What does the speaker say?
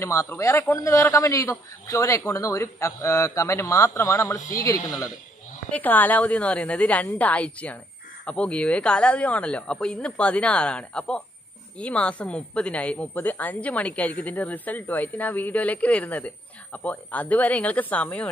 മാത്രം. വേറെ അക്കൗണ്ടിൽ നിന്ന് വേറെ കമൻറ്റ് ചെയ്തു, പക്ഷെ ഒരു അക്കൗണ്ടിൽ നിന്ന് ഒരു കമൻറ്റ് മാത്രമാണ് നമ്മൾ സ്വീകരിക്കുന്നുള്ളത്. ഈ കാലാവധി എന്ന് പറയുന്നത് 2 ആഴ്ചയാണ്. അപ്പോൾ ഗിവ് കാലാവധി ആണല്ലോ. അപ്പോൾ ഇന്ന് 16ആണ്. അപ്പോൾ ഈ മാസം 30 5 മണിക്കായിരിക്കും ഇതിന്റെ റിസൾട്ടുമായിട്ട് ഞാൻ വീഡിയോയിലേക്ക് വരുന്നത്. അപ്പോൾ അതുവരെ നിങ്ങൾക്ക് സമയം.